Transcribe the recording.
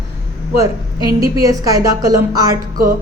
वर NDPS कायदा कलम 8 क.